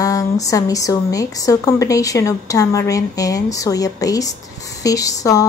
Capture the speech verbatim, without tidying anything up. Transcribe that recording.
Ang sa miso mix. So, combination of tamarind and soya paste, fish sauce.